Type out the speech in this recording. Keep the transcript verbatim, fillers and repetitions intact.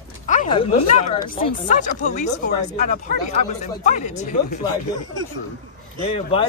I have never seen such a police force at a party I was invited to. It looks like it. They invited.